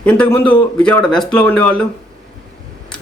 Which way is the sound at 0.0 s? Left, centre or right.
Centre.